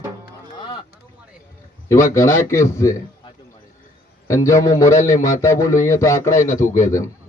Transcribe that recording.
એવા ઘણા કેસ છે. અને જો હું મોરાલની માતા બોલું, અહીંયા તો આંકડાય નથી ઉગે તેમ.